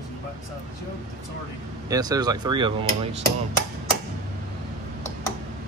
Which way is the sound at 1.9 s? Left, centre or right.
Centre.